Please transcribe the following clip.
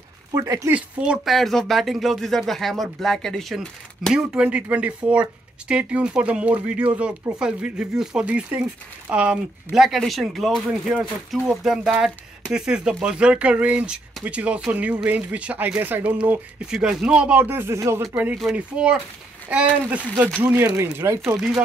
Put at least 4 pairs of batting gloves. These are the Hammer Black Edition, new 2024. Stay tuned for the more videos or profile reviews for these things. Black Edition gloves in here, so 2 of them that. This is the Berserker range, which is also new range, which I guess I don't know if you guys know about this. This is also 2024, and this is the junior range, right? So these are